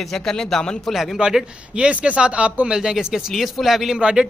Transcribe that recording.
Check कर लें, दामन full heavy embroidered. ये इसके साथ आपको मिल जाएंगे इसके sleeves full heavy embroidered.